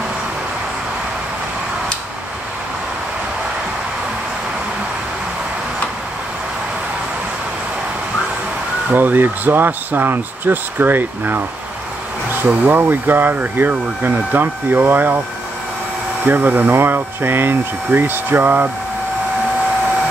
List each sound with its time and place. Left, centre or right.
8.9 s speech: right
12.4 s speech: right
16.3 s speech: right